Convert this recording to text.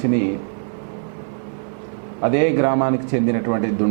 అదే గ్రామానికి చెందినటువంటి.